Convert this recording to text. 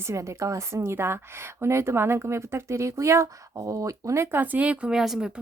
주시면 될 것 같습니다. 오늘도 많은 구매 부탁드리고요. 오늘까지 구매하신 물품